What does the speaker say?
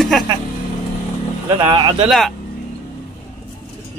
Wala, nakakadala.